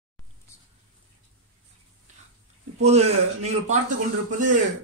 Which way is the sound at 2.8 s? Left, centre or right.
Centre.